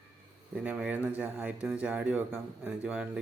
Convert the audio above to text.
ഇതിനെ മേളിൽ നിന്ന് ഹൈറ്റിൽ നിന്ന് ചാടി നോക്കാം. എന്നിട്ട് വണ്ടി.